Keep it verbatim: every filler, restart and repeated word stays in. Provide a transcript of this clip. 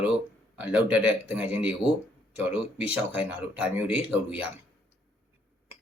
တို့လုပ်တတ်တဲ့သူငယ်ချင်းတွေကိုကျွန်တော်တို့ပြီးလျှောက်ခိုင်းတာတို့ဒါမျိုးတွေလုပ်လို့ရမယ်။